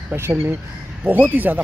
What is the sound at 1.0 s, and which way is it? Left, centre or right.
Speech, right.